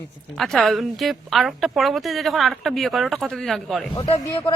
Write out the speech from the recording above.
আচ্ছা, যে আর একটা পরবর্তীতে যখন আরেকটা বিয়ে করে, ওটা কতদিন আগে করে? ওটা বিয়ে করে।